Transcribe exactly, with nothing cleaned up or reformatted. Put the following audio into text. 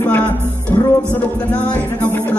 มาร่วมสนุกกันได้นะครับผม